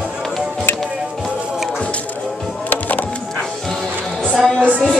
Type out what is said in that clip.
Sorry, I was busy.